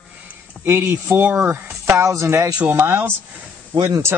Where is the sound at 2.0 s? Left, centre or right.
Right.